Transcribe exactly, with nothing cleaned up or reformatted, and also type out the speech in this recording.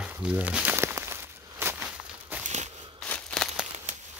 We are.